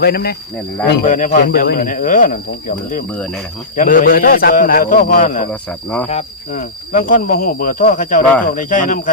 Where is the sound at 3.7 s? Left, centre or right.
Left.